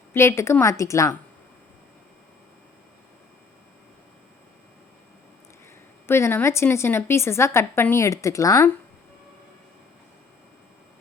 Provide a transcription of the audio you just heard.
பிளேட்டுக்கு மாற்றிக்கலாம். இப்போ இதை நம்ம சின்ன சின்ன பீசஸாக கட் பண்ணி எடுத்துக்கலாம்.